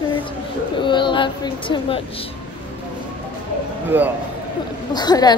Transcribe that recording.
We were laughing too much.